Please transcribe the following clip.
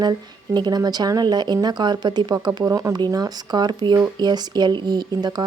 இன்றைக்கி நம்ம சேனலில் என்ன கார் பற்றி பார்க்க போகிறோம் அப்படின்னா ஸ்கார்பியோ SLE. இந்த கார்.